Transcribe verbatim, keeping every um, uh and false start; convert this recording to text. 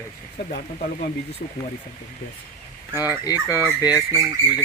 Sir, Danta તાલુકામાં બીજી શું ખુવારી સર ભેંસ? અ, એક ભેંસનું.